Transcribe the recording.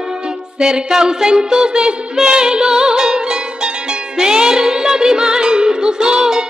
Ser causa en tus desvelos, ser lágrima en tus ojos.